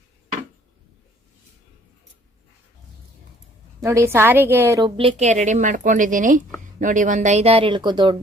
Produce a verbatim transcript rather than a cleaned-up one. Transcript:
ನೋಡಿ, ಸಾರಿಗೆ ರುಬ್ಲಿಕ್ಕೆ ರೆಡಿ ಮಾಡ್ಕೊಂಡಿದ್ದೀನಿ. ನೋಡಿ, ಒಂದು ಐದಾರು ಇಳ್ಕು ದೊಡ್ಡ.